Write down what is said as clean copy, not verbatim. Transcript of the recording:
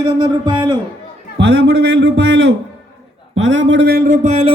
500 రూపాయలు, 13,000 రూపాయలు, 13,000 రూపాయలు.